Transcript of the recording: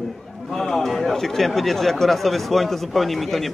Właściwie chciałem powiedzieć, że jako rasowy słoń to zupełnie mi to nie